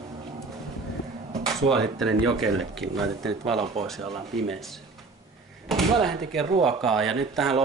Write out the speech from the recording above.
Suosittelen Jokellekin. Laitatte nyt valo pois ja ollaan pimeässä. Mä lähden tekemään ruokaa ja nyt tähän.